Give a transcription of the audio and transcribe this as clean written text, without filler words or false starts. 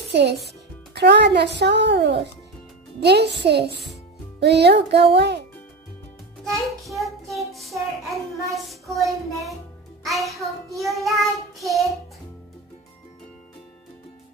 This is Kronosaurus. This is Beluga whale. Thank you, teacher and my schoolmate. I hope you like it.